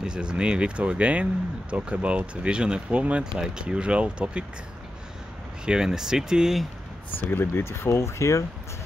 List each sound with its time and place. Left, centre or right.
0.0 s speech: centre
5.7 s speech: centre
7.2 s speech: left
7.6 s speech: left